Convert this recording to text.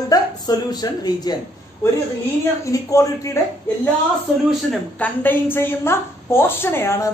Solution region. ഒരു linear ഇനിക്വാളിറ്റിയുടെ എല്ലാ സൊല്യൂഷനും കണ്ടെയ്ൻ ചെയ്യുന്ന പോർഷനെയാണ്.